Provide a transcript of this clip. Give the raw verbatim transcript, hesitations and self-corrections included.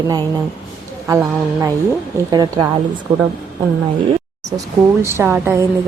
Nine అలా ఉన్నాయి. ఇక్కడ ట్రాలీస్ కూడా ఉన్నాయి. So school start అయింది.